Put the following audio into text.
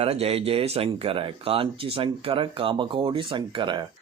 Jaya Jaya Sankara, Kanchi Sankara, Kamakoti Sankara.